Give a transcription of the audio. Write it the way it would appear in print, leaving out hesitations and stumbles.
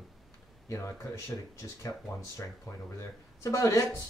You know, I should have just kept one strength point over there. That's about it.